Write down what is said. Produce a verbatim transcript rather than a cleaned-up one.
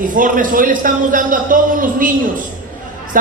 Uniformes. Hoy le estamos dando a todos los niños.